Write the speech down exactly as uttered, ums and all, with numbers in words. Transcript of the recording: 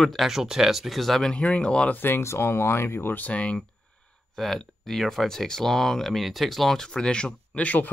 Actual test, because I've been hearing a lot of things online. People are saying that the D D R five takes long. I mean, it takes long for the initial, initial